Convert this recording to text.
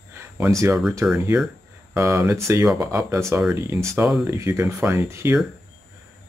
Once you have returned here, let's say you have an app that's already installed. If you can find it here,